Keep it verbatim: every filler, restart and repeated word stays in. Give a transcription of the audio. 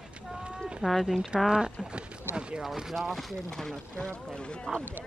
Rising trot. Like you're all exhausted and have no stirrups. I loved it.